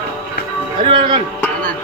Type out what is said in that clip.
Arivazhagan.